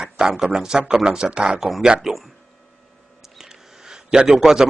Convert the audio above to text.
ตามกำลังทรัพย์กำลังศรัทธาของญาติโยม ญาติโยมก็สา